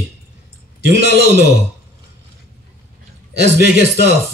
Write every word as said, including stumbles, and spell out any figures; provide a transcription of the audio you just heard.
Tiung na lo no S B K staff.